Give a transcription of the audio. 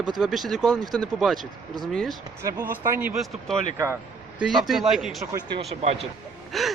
Бо тебе більше ніколи ніхто не побачить, розумієш? Це був останній виступ Толіка. Ставте лайки, якщо хочете його ще бачити.